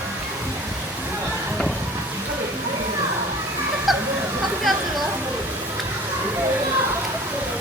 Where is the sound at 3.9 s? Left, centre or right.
Centre.